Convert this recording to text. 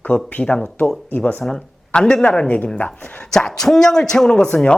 그 비단 옷도 입어서는 안 된다는 얘기입니다. 자, 총량을 채우는 것은요.